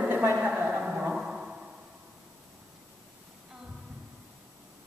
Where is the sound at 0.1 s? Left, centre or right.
Right.